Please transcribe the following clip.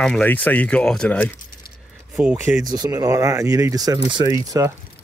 Family, say you've got, I don't know, 4 kids or something like that, and you need a 7-seater.